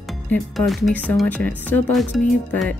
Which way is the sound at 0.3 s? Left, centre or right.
Centre.